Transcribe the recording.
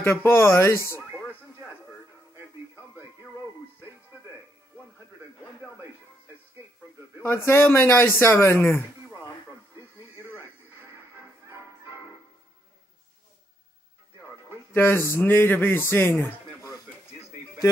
The boys. Horace and Jasper and become the hero who saves the day. 101 Dalmatians Escape from Deville. On sale May 97. CD-ROM from Disney Interactive. Does need to be seen.